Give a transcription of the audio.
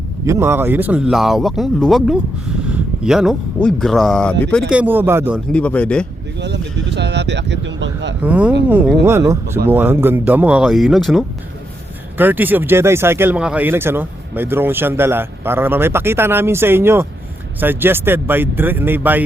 Yun mga kainags, ang lawak, no? Luwag, no? Yan, no? Uy, grabe. Pwede kayo bumaba doon? Hindi ba pwede? Hindi ko alam eh. Dito sana natin akit yung bangka. Oh, oo nga, no? Subukan, ang ganda mga kainags, no? Courtesy of Jedi Cycle mga kainags, ano? May drone siyang dala para naman may pakita namin sa inyo. Suggested by